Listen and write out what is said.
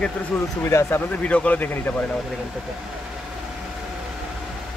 ক্ষেত্রে সুযোগ সুবিধা আছে, আপনাদের ভিডিও কলে দেখে নিতে পারেন আমাদের এখান থেকে।